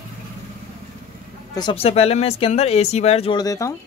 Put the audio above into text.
तो सबसे पहले मैं इसके अंदर AC wire जोड़ देता हूँ।